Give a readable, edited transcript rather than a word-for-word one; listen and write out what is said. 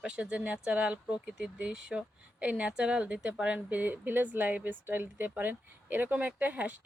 পাশে যে ন্যাচারাল প্রকৃতির দৃশ্য, এই ন্যাচারাল দিতে পারেন, village life style দিতে পারেন, এরকম একটা।